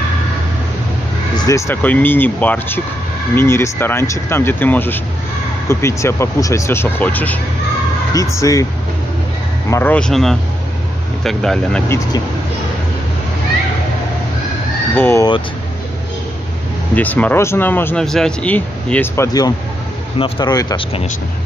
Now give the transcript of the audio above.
Здесь такой мини-барчик, мини-ресторанчик, там, где ты можешь купить себе покушать все, что хочешь. Пиццы, мороженое и так далее, напитки. Вот. Здесь мороженое можно взять и есть подъем на второй этаж, конечно.